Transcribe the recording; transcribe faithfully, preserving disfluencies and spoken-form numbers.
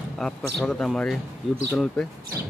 आपका स्वागत है हमारे यूट्यूब चैनल पे।